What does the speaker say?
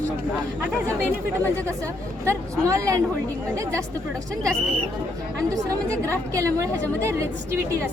आता ह्याचं बेनिफिट म्हणजे कसं, तर स्मॉल लँड होल्डिंगमध्ये जास्त प्रोडक्शन, जास्त income. आणि दुसरं म्हणजे ग्राफ्ट केल्यामुळे ह्याच्यामध्ये रेजिस्टिव्हिटी जास्त.